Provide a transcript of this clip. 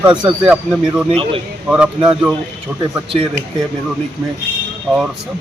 असर से अपने मिरोनिक और अपना जो छोटे बच्चे रहते हैं मिरोनिक में और सब।